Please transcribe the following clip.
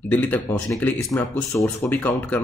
दिल्ली तक पहुंचने के लिए। इसमें आपको सोर्स को भी काउंट करना।